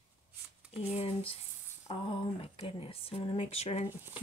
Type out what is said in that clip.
And oh my goodness, I want to make sure I